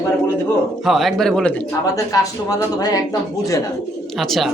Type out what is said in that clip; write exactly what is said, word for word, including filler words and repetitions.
একবারে বলে দিব। হ্যাঁ, একবারে বলে দেন। আমাদের কাস্টমাররা তো ভাই একদম বুঝে না। আচ্ছা।